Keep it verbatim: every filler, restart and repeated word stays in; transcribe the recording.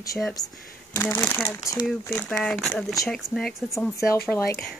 Chips. And then we have two big bags of the Chex Mix. It's on sale for like